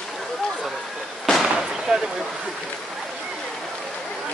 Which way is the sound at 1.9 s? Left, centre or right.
Centre.